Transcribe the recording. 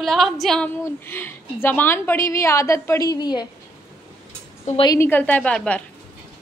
गुलाब जामुन, ज़बान पड़ी हुई, आदत पड़ी हुई है, तो वही निकलता है बार बार।